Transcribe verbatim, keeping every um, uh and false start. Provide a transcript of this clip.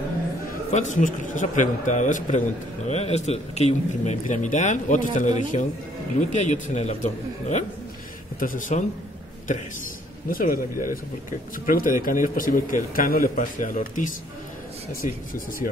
¿Cuántos músculos? Eso ha preguntado, eso pregunta, ¿no? Esto, aquí hay un piramidal, otro está en la región glútea y otro en el abdomen, ¿no? Entonces son tres. No se van a olvidar eso porque su pregunta de Cano es posible que el Cano le pase al Ortiz. Así sucesivamente.